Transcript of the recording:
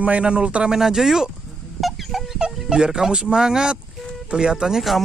Mainan Ultraman aja yuk. Biar kamu semangat. Kelihatannya kamu